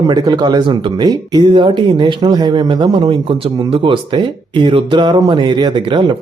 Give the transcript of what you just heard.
Medical college ఉంటుంది. ఇది దాటి ఈ నేషనల్ హైవే మీద మనం ఇంకొంచెం ముందుకు వస్తే ఈ రుద్రారం అనే ఏరియా దగ్గర లెఫ్ట్